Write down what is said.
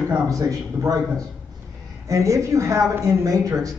Compensation, the brightness. And if you have it in matrix,